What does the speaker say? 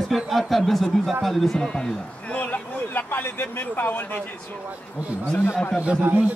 Èske Ak 4 vèsè 12 ap pale de sa n ap pale la? Non, l ap pale de menm pawòl de Jezi. Ok, ann li Ak 4 vèsè 12.